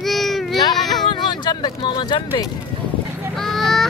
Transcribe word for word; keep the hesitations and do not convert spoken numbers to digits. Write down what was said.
لا أنا هون هون جنبك ماما، جنبك.